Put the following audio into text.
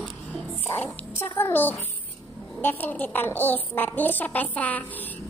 So, ang Choco Mix, definitely tamis, but dili siya pa sa